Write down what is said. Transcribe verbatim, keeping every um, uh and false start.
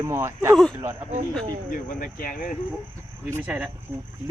มอร์จาก The Lord of the Rings ติดอยู่บนตะแกรงนี่ เฮ้ยไม่ใช่ละกู